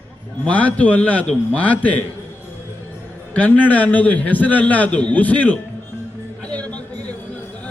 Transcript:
ಮಾತು ಅಲ್ಲ, ಅದು ಮಾತೆ. ಕನ್ನಡ ಅನ್ನೋದು ಹೆಸರಲ್ಲ, ಅದು ಉಸಿರು.